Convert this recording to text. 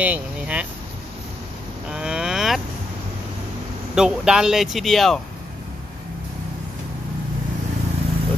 งนี่ฮะ อาร์ต ดุดันเลยทีเดียว